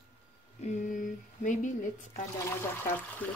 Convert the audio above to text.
Maybe let's add another cup.